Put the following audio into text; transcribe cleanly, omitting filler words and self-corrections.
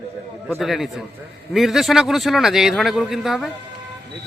প্রতিটা নিচ্ছেন। নির্দেশনা কোনো ছিল না যে এই ধরনের গরু কিনতে হবে?